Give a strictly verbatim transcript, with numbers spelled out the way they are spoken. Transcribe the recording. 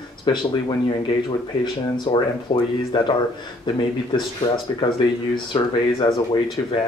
Especially when you engage with patients or employees that are, they may be distressed because they use surveys as a way to vent.